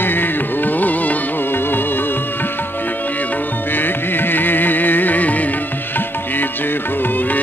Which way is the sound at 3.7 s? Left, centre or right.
Left.